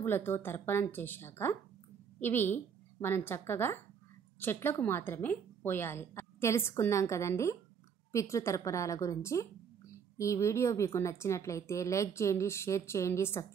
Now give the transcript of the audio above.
పువ్వులతో తర్పణం చేశాక ఇవి మనం చక్కగా చెట్లకు మాత్రమే పోయాలి. తెలుసుకుందాం కదండి పితృతర్పణాల గురించి. ఈ వీడియో మీకు నచ్చినట్లయితే లైక్ చేయండి, షేర్ చేయండి, సబ్స్క్రైబ్.